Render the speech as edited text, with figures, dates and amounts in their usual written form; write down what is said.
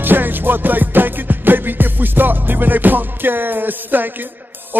Change what they thinking. Maybe if we start leaving they punk ass thinking.